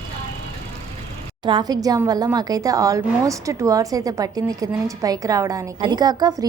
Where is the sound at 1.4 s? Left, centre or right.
Centre.